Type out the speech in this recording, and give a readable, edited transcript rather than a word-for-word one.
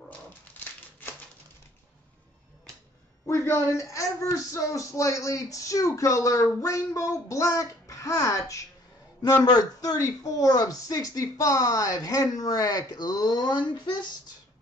We've got an ever so slightly two-color rainbow black patch, number 34 of 65, Henrik Lundqvist.